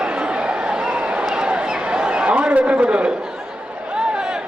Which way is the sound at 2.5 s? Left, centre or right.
Right.